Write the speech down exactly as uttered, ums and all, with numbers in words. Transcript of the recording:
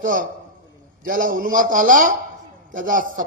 ज्याला उन्माद आला त्याचा.